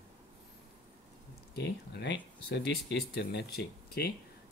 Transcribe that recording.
Okay, alright. So this is the matrix. Okay.